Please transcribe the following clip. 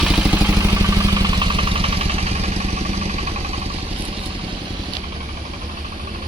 (no speech)